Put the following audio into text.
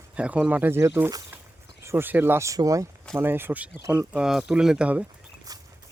এখন মাঠে যেহেতু সর্ষের লাস্ট সময়, মানে সর্ষে এখন তুলে নিতে হবে।